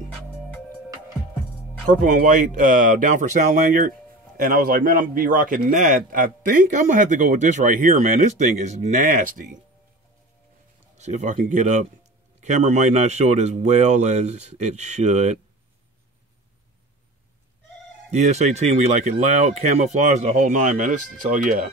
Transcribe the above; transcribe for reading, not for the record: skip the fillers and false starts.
Purple and white Down for Sound lanyard. And I was like, man, I'm gonna be rocking that. I think I'm gonna have to go with this right here, man. This thing is nasty. See if I can get up. Camera might not show it as well as it should. DS18, we like it loud, camouflage, the whole 9 minutes. So yeah.